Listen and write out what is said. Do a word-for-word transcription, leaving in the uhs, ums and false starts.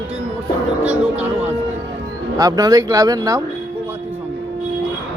ছুটির মরশুম চলছে, লোক আরও আসবে। আপনাদের ক্লাবের নাম? প্রভাতী সংঘ।